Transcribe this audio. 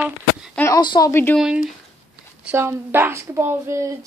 And also I'll be doing some basketball vids.